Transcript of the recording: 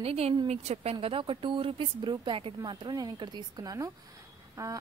నేను మీకు చెప్పాను కదా, ఒక 2 rupees Bru packet మాత్రం నేను ఇక్కడ తీసుకున్నాను.